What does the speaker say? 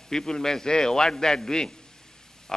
People may say, what they are doing?